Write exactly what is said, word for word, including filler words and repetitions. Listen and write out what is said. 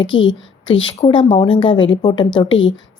క్రిష్ కూడా మౌనంగా వెళ్ళిపోవటంతో.